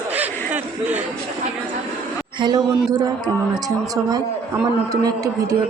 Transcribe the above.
Hello বন্ধুরা, কেমন আছেন সবাই? আমার নতুন একটি ভিডিও।